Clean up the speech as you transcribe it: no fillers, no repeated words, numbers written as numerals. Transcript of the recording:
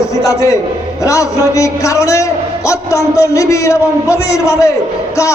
উপস্থিত আছে। রাজনৈতিক কারণে অত্যন্ত নিবিড় এবং গভীরভাবে।